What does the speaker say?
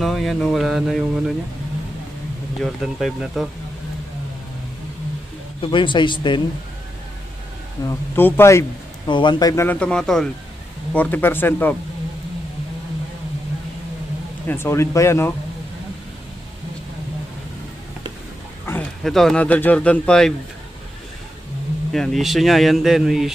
No, yan, oh, wala na yung ano niya. Jordan 5 na to. Ito ba yung size 10? No, 2.5. Oh, 1.5 na lang to mga tol. 40% off. Yan, solid pa yan, oh. Ito, another Jordan 5. Yan, issue niya, yan din, may issue.